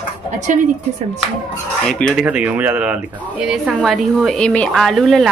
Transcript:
अच्छा भी दिखथे सब्जी। ये पीला दिखत हे, मुझे ज्यादा लाल दिखत। ये दे संगवारी हो, एमे आलू ला।